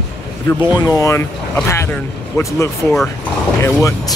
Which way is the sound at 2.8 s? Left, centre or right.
Left.